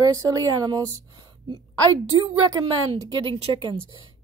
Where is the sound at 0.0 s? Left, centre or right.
Centre.